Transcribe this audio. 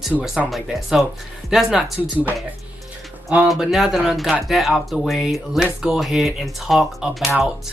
or something like that. So that's not too bad. But now that I got that out the way, let's go ahead and talk about